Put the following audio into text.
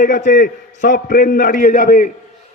গেছে, সব ট্রেন দাঁড়িয়ে যাবে।